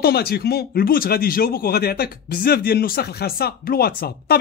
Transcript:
Automatiquement ال bot غادي يجاوبك وغادي يعطيك بزاف ديال النسخ الخاصة بالواتساب. طبعا.